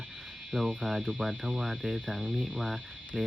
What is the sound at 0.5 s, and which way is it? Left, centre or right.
Speech, centre.